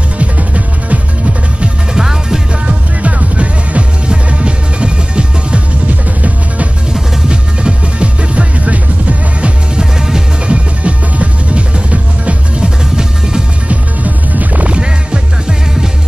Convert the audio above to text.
Bouncy, bouncy, bouncy. It's easy. Can't take the heat.